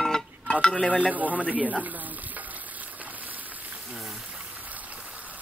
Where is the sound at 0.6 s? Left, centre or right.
Centre.